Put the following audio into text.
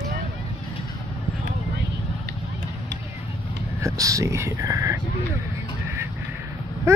Let's see here.